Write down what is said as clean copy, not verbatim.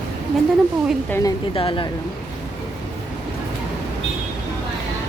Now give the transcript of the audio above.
Ganda ng pang winter, $90 lang.